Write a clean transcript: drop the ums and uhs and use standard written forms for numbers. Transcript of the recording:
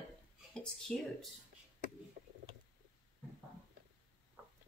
It's cute.